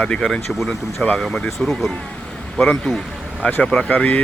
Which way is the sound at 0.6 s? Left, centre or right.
Centre.